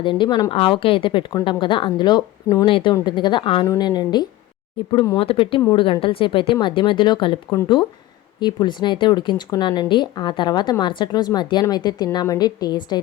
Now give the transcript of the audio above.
అదండి, మనం ఆవకాయ అయితే పెట్టుకుంటాం కదా, అందులో నూనె అయితే ఉంటుంది కదా, ఆ నూనెనండి. ఇప్పుడు మూత పెట్టి 3 గంటల సేపు అయితే మధ్య మధ్యలో కలుపుకుంటూ ఈ పులుసును అయితే ఉడికించుకున్నానండి. ఆ తర్వాత మరుసటి రోజు మధ్యాహ్నం అయితే తిన్నామండి. టేస్ట్.